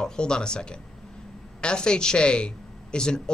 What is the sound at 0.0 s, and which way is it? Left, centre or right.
A woman's voice, centre.